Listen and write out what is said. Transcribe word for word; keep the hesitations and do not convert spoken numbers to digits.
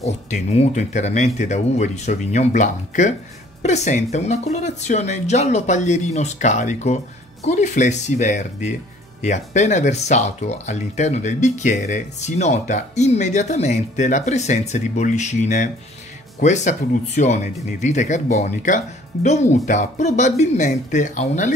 Ottenuto interamente da uve di Sauvignon Blanc, presenta una colorazione giallo paglierino scarico con riflessi verdi e appena versato all'interno del bicchiere si nota immediatamente la presenza di bollicine. Questa produzione di anidride carbonica dovuta probabilmente a una